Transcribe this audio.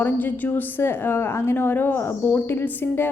Orange juice, അങ്ങനെ ഓരോ ബോട്ടിൽസിന്റെ.